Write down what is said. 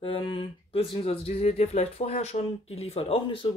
Beziehungsweise die seht ihr vielleicht vorher schon, die lief halt auch nicht so gut.